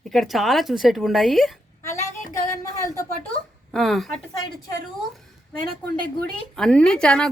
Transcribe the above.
ఇక్కడ చాలా చూసేటివి ఉన్నాయి. అలాగే గగన్ మహల్ తో పాటు అటు సైడ్ చెరువు, వెనకుండే గుడి అన్నీ చాలా.